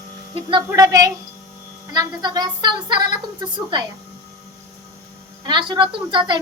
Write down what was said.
इथनं पुढं बे आणि आमच्या सगळ्या संसाराला तुमचं सुख आहे आणि आशीर्वाद तुमचाच आहे.